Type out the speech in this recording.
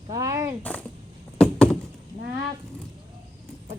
Carl! Nak!